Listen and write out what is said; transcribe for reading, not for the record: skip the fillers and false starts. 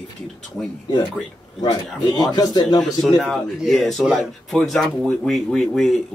50 to 20 greater. Right. It cuts that number significantly. So now, yeah. So like, for example, we.